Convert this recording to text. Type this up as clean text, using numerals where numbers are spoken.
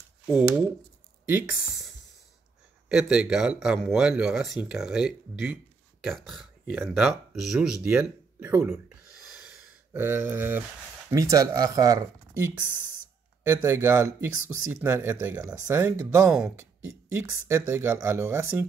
Ou x est égal à moins le racine carrée du 4. عندها جوج ديال الحلول. مثال آخر، x est égal x أس 2 est égal à 5, donc x est égal à le racine.